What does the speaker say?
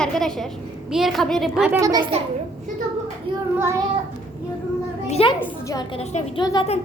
Arkadaşlar, bir yere kamerayı ben bırakıyorum. Arkadaşlar, şu topu yorumlara Güzel mi sizce arkadaşlar? Video zaten.